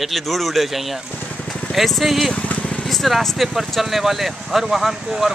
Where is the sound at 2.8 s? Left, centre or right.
Centre.